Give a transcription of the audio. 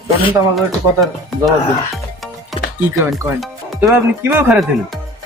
তখন তো আমাকে একটু কথার জবাব দিন। কি করবেন করেন? তবে আপনি কিভাবে খারাপ দিলেন?